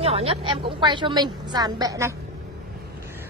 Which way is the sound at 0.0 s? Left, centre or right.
Right.